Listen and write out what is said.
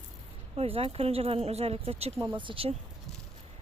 O yüzden karıncaların özellikle çıkmaması için.